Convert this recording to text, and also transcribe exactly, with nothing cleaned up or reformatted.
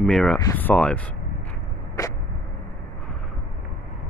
Mirror five.